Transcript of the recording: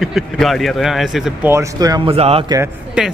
गाड़ियाँ तो यहाँ ऐसे ऐसे, पॉर्श तो यहाँ मजाक है।